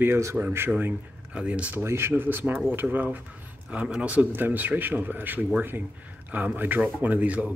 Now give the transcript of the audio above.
Videos where I'm showing the installation of the smart water valve and also the demonstration of it actually working. I drop one of these little